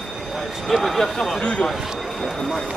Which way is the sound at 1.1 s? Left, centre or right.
Centre.